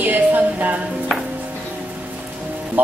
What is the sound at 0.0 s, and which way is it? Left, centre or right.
Music, right.